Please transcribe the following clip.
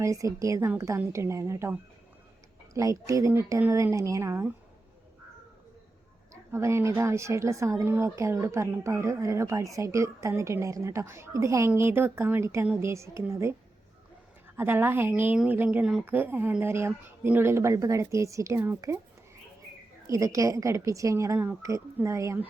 അവർ set ചെയ്ത് നമുക്ക് തന്നിട്ടുണ്ടായിരുന്നു കേട്ടോ. ലൈറ്റ് ഇതിനിട്ടുന്നത് എന്റെ അനിയനാണ്. അപ്പോൾ ഞാനിത് ആവശ്യമായിട്ടുള്ള സാധനങ്ങളൊക്കെ അവരോട് പറഞ്ഞപ്പോൾ അവർ ഓരോരോ പാർട്സായിട്ട് തന്നിട്ടുണ്ടായിരുന്നു കേട്ടോ. ഇത് ഹാങ് ചെയ്ത് വെക്കാൻ വേണ്ടിയിട്ടാണ് ഉദ്ദേശിക്കുന്നത്. അതല്ല ഹാങ് ചെയ്യുന്നില്ലെങ്കിൽ നമുക്ക് എന്താ പറയുക, ഇതിന്റെ ഉള്ളിൽ ബൾബ് കടത്തി വെച്ചിട്ട് നമുക്ക് ഇതൊക്കെ ഘടിപ്പിച്ച് കഴിഞ്ഞാൽ നമുക്ക് എന്താ പറയുക.